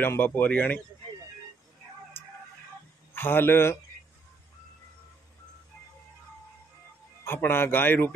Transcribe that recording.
રામ બાપુ હરિયાણી. હાલ આપણા ગાય રૂપી.